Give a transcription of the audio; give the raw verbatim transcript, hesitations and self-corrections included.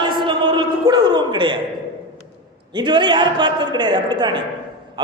அலைஹி வஸல்லம் அவர்களுக்கு கூட உருவம் கிடையாது. இன்று வரை யாரும் பார்த்தது கிடையாது, அப்படித்தானே?